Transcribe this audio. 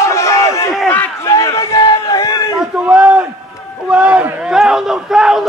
That's away! Away! Found them! Found